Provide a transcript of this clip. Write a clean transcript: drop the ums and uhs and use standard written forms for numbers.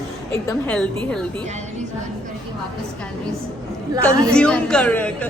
एकदम healthy healthy. Calories burn करके वापस कैलोरीज कंज्यूम कर रहे हैं।